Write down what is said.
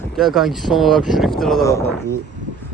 Gel kanki, son olarak şu Rifter'a da bakalım. Bu.